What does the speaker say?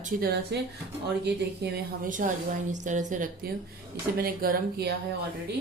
अच्छी तरह से। और ये देखिए, मैं हमेशा अजवाइन इस तरह से रखती हूँ। इसे मैंने गर्म किया है ऑलरेडी।